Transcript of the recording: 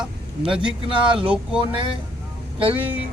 નજીકના લોકોને કેવી.